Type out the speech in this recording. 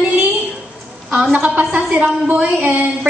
Finally, nakapasa si Ramboy and